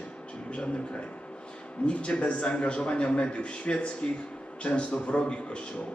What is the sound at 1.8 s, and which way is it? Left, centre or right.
A man's voice, left.